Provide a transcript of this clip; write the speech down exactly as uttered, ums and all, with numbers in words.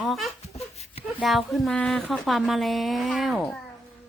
ดาวขึ้นมาข้อความมาแล้ว